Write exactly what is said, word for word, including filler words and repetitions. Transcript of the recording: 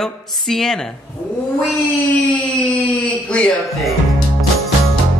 Sienna. Weekly update.